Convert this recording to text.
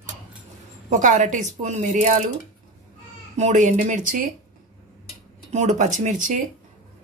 ఒక అర tea spoon మిరియాలు, 3 ఎండుమిర్చి, 3 పచ్చిమిర్చి.